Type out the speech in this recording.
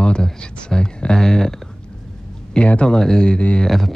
Order, I should say. Yeah, I don't like the ever.